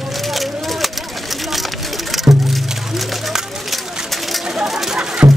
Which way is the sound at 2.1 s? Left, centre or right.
Centre.